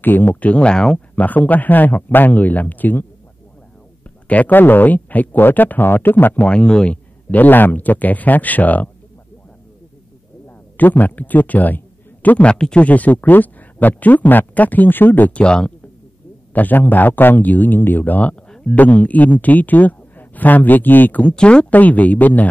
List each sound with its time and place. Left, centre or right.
0.0 s speech: left; by 1.0 s centre
1.1 s speech: left
4.3 s speech: left
6.4 s speech: centre
10.8 s speech: left
16.5 s speech: left